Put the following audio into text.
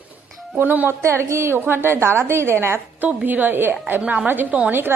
কোনো মতে আর কি ওখানটায় দাঁড়াতেই দেয় না, এত ভিড় হয়। আমরা যেহেতু অনেক।